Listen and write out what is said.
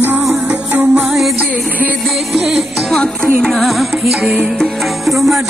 তোমায় দেখে দেখে আঁখি না ফিরে তোমার।